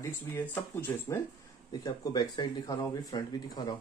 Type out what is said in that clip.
Disc भी है, सब कुछ है इसमें। देखिए आपको बैक साइड दिखा रहा हूँ, अभी फ्रंट भी दिखा रहा हूँ।